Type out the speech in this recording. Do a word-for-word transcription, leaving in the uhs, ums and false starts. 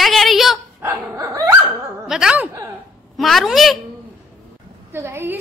क्या कह रही हो? बताऊं? मारूंगी। तो गाइस।